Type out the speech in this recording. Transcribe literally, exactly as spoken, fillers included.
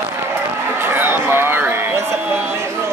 Calamari.